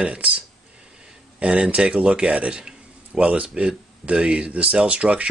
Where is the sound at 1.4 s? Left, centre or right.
Right.